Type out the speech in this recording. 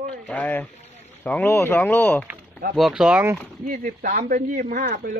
ไป 2 โล 2 โล บวก 2 23 เป็น 25 ไปเลย